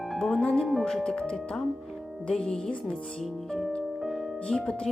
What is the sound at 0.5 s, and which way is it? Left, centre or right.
Music, centre.